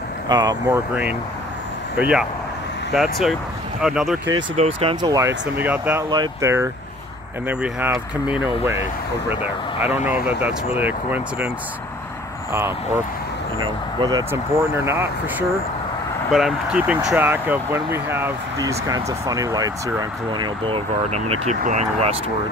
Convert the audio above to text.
More green. But yeah, that's another case of those kinds of lights. Then we got that light there, and then we have Camino Way over there. I don't know that that's really a coincidence, or, you know, whether that's important or not for sure. But I'm keeping track of when we have these kinds of funny lights here on Colonial Boulevard, and I'm going to keep going westward.